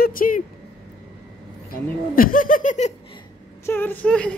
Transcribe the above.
Chip. खाने वाला। 400।